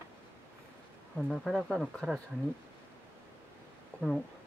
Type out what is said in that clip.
なかなかの辛さに、この。